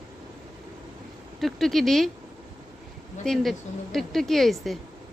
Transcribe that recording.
টুকটুকি দি তিনটে টুকটুকি হয়েছে।